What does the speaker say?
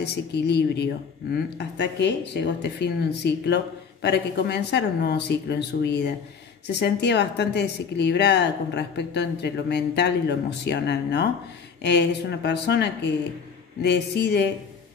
Desequilibrio, hasta que llegó este fin de un ciclo para que comenzara un nuevo ciclo en su vida. Se sentía bastante desequilibrada con respecto entre lo mental y lo emocional, ¿no? Es una persona que decide